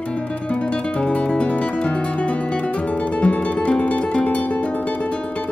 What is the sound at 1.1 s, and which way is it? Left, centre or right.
Guitar, left.